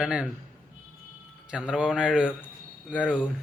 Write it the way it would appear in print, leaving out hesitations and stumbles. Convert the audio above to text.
అలానే చంద్రబాబు నాయుడు గారు.